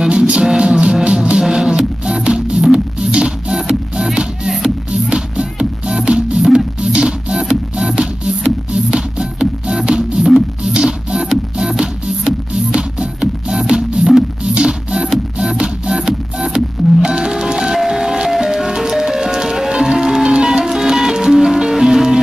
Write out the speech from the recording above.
You tell.